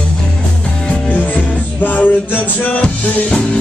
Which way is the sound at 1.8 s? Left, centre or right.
Left.